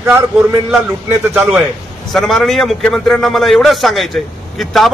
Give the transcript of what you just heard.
सरकार गव्हर्नमेंटला लुटण्याचं चालू आहे. सन्माननीय मुख्यमंत्र्यांना मला एवढंच सांगायचंय की.